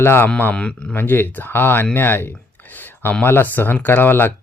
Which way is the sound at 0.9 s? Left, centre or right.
Left.